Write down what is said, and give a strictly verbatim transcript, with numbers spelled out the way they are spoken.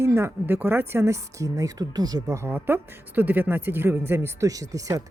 Декорація настінна, їх тут дуже багато, сто дев'ятнадцять гривень замість сто шістдесят.